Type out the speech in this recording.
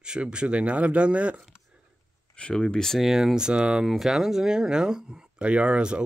Should they not have done that? Should we be seeing some commons in here? No? Ayara's